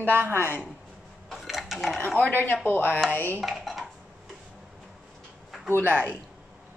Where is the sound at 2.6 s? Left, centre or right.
Left.